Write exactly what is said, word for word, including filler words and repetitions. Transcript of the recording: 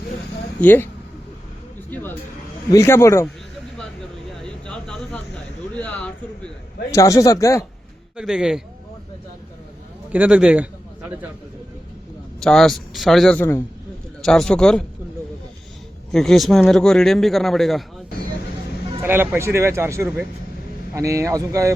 ये व्हील क्या बोल रहा हूँ? की बात कर रहे हो? ये चार चार सौ सात का है, जोड़ी आठ सौ रुपये का है. चार सौ सात का है. तक देगा ये? कितने तक देगा? साढ़े चार सौ. चार, साढ़े चार सौ नहीं, चार सौ कर, क्योंकि इसमें मेरे को रिडीम भी करना पड़ेगा. चला, याला पैसे देऊया चारशे रुपये आणि अजून काय.